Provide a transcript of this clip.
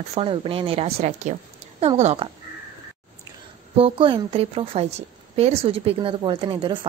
Phone വിപണിയെ നിരാശരാക്കിയോ? നമുക്ക് നോക്കാം. Poco M3 Pro 5G പേര് സൂചിപ്പിക്കുന്നത് പോലെ തന്നെ ഇതൊരു